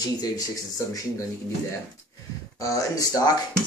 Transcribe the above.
G36 is a submachine gun, you can do that. In the stock,